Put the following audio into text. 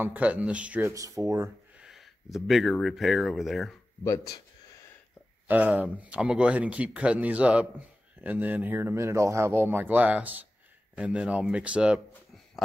I'm cutting the strips for the bigger repair over there, but I'm gonna go ahead and keep cutting these up, and then here in a minute I'll have all my glass, and then I'll mix up. I